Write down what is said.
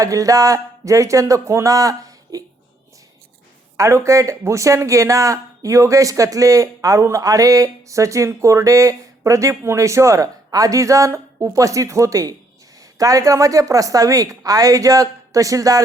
गिल्डा, जयचंद खोना, ॲडव्होकेट भूषण गेना, योगेश कतले, अरुण आढे, सचिन कोरडे, प्रदीप मुनेश्वर आदीजण उपस्थित होते. कार्यक्रमाचे प्रस्ताविक आयोजक तहसीलदार.